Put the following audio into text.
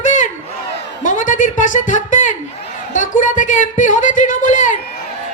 মমতাদির পাশে থাকবেন? বাঁকুড়া থেকে এমপি হবে তৃণমূলের।